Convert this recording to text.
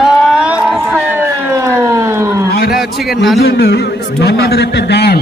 এটা হচ্ছে গিয়ে নানু। একটা গাল।